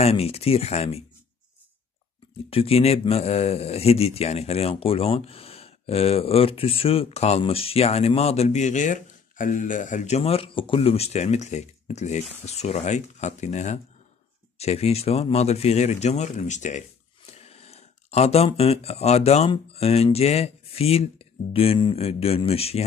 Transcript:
حامي، كتير حامي. Tükenip هديت يعني خلينا نقول هون. Örtüsü kalmış، يعني ما ضل بيه غير هالجمر وكله مشتعل مثل هيك، مثل هيك. الصورة هاي حاطيناها، شايفين شلون ما ضل فيه غير الجمر المشتعل. Adam önce fil dönmüş.